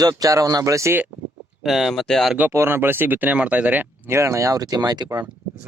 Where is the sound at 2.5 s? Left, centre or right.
Right.